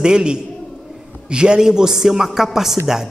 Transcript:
Dele gera em você uma capacidade.